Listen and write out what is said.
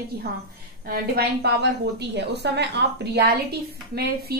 कि हाँ divine power होती है, उस समय आप रियलिटी में फील।